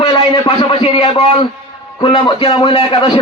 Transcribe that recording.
লাইনের পাশাপাশি এরিয়ায় বল খুলনা জেলা মহিলা একাদশের।